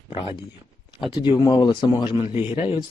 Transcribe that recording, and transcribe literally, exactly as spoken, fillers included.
Прадідів. А тоді вмовили самого ж Менглі Гірея.